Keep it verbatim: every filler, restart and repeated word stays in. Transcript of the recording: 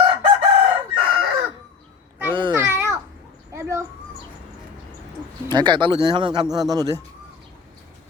เออ ตายแล้วเดี๋ยวดู ไหนไก่ตาหลุดยังไงครับทำทำตาหลุดดิ